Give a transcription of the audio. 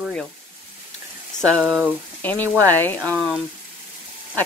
Grill. So anyway, I